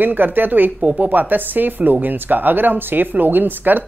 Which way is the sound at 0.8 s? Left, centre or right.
Right.